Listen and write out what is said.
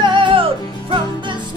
From this.